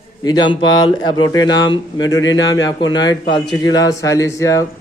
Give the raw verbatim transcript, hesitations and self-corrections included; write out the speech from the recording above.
Ledum pal, Abrotanum, Medorrhinum, Aconite, Pulsatilla, Silicea.